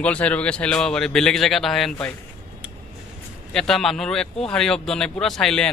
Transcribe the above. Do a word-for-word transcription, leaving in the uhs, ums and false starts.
জংঘল চাইডলৈকে চাই ল'ব পাৰে, বেলেগ জেগাত আহা হেন পায়। এটা মানুহৰো একো শাৰী শব্দ নাই, পুৰা চাইলেণ্ট।